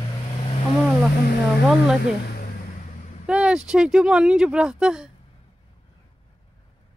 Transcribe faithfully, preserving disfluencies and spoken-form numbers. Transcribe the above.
Aman Allah'ım ya vallahi. Ben çektiğimi anlayınca bıraktı.